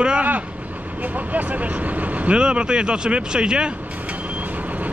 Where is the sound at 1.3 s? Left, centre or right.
Right.